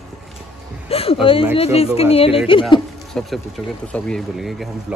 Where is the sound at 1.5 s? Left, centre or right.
Centre.